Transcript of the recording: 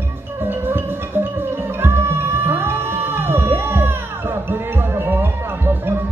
สำหรับคืนนี้ก็จะขอกราบขอบคุณ